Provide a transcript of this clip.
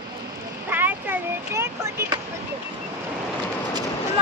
बाहर चले थे खुद ही।